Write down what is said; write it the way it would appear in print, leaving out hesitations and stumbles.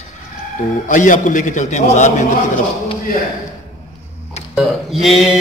तो आइए आपको लेके चलते हैं मज़ार में अंदर की तरफ। ये।